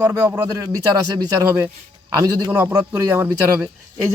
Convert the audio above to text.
করবে, অপরাধের বিচার আছে, বিচার হবে। আমি যদি কোনো অপরাধ করি আমার বিচার হবে। এই।